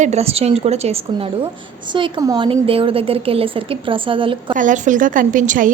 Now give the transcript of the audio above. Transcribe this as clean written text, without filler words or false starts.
Dress change కూడా చేసుకున్నాడు. So ఇక మార్నింగ్ దేవుడి దగ్గరికి వెళ్ళేసరికి ప్రసాదాలు కలర్ఫుల్గా కనిపించాయి.